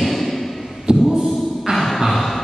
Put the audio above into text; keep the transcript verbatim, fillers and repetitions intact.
Terus apa?